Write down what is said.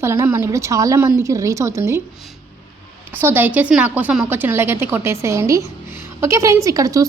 వలన మన వీడియో చాలా మందికి రీచ్ అవుతుంది. సో దయచేసి నా కోసం ఒక చిన్న లైక్ అయితే కొట్టేసేయండి. ఓకే ఫ్రెండ్స్, ఇక్కడ.